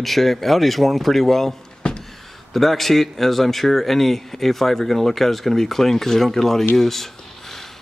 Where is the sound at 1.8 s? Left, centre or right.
Left.